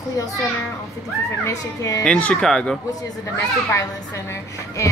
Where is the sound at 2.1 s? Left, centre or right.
Left.